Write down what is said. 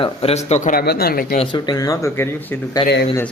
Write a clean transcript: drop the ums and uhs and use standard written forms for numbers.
રસ્તો ખરાબ હતો ને એટલે ક્યાંય શૂટિંગ નહોતું કર્યું, સીધું ઘરે આવીને જ.